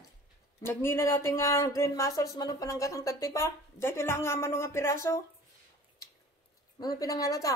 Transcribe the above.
Nagngina dati nga green mussels manong pananggatang tagti pa. Dito lang nga manong nga piraso. Mga pinangalata.